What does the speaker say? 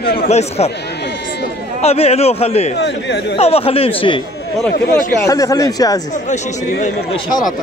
الله يسخر. أبيع له خليه، ما خليه يمشي. بارك. خليه يمشي عزيز. ما بغاش يشري، ما بغاش.